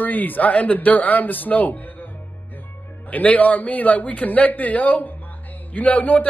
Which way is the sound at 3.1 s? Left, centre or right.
Left.